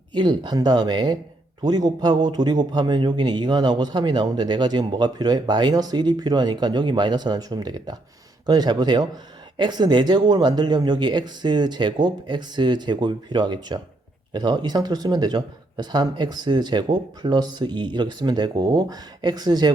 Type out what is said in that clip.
1 한 다음에 둘이 곱하고 둘이 곱하면 여기는 2가 나오고 3이 나오는데 내가 지금 뭐가 필요해? 마이너스 1이 필요하니까 여기 마이너스 하나 주면 되겠다. 그런데 잘 보세요. x 4제곱을 만들려면 여기 x제곱, x제곱이 필요하겠죠. 그래서 이 상태로 쓰면 되죠. 3x제곱 플러스 2 이렇게 쓰면 되고 x제곱.